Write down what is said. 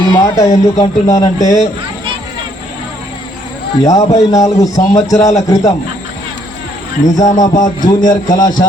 ఈ మాట ఎందుకు అంటున్నానంటే 54 సంవత్సరాల క్రితం నిజామాబాద్ జూనియర్ కళాశాల.